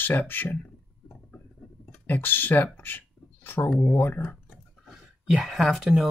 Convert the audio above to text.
Exception, except for water. You have to know.